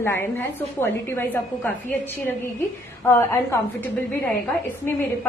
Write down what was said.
मुलायम है, so quality wise आपको काफी अच्छी लगेगी एंड कंफर्टेबल भी रहेगा। इसमें मेरे पास।